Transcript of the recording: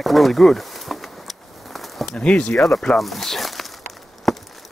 Really good. And here's the other plums.